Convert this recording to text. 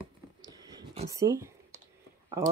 Así.